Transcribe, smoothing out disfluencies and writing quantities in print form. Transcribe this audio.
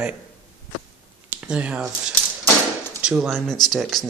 Right. I have two alignment sticks.